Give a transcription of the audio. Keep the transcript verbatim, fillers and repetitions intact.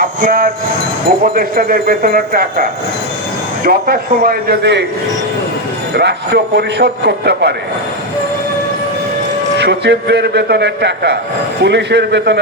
আপনার উপদেষ্টাদের বেতনের টাকা যথাসময়ে যদি রাষ্ট্র পরিশোধ করতে পারে, সচিবদের বেতনের টাকা, পুলিশের বেতনের।